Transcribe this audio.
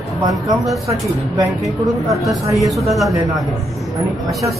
बांधकामासाठी बँकेकडून अर्थसहाय्यसुद्धा झालेलं आहे आणि अशा.